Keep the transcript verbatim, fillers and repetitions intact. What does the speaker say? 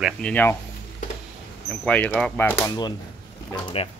Đẹp như nhau. Em quay cho các bác ba con luôn, đều đẹp.